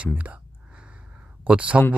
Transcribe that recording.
곧 성부.